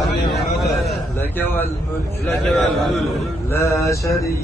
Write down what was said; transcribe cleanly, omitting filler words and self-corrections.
Laka val mulk. La sharika.